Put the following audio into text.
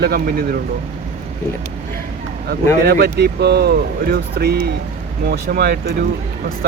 Company ഇതിലുണ്ടോ? ഇല്ല. ആ കുട്ടീനെ പറ്റി ഇപ്പോൾ ഒരു സ്ത്രീ മോശമായിട്ടൊരു.